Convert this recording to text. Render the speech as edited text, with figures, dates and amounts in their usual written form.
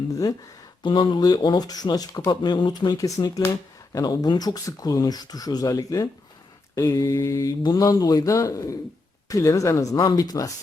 Bundan dolayı on off tuşunu açıp kapatmayı unutmayın kesinlikle. Yani bunu çok sık kullanın, şu tuş özellikle. Bundan dolayı da pilleriniz en azından bitmez.